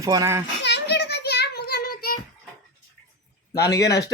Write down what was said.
ಫೋನ? ನನಗೇನು ಅಷ್ಟು.